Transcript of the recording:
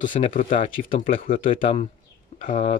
To se neprotáčí v tom plechu, jo, to je tam.